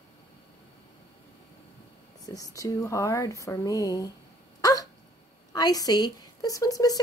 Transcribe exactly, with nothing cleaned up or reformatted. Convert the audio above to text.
This is too hard for me. Ah, I see. This one's missing.